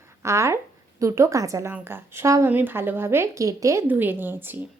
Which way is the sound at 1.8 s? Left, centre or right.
Right.